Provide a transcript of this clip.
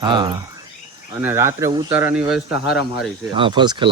હા. અને રાત્રે ઉતારાની વ્યવસ્થા હારામાં હારી છે. હા, ફર્સ્ટ.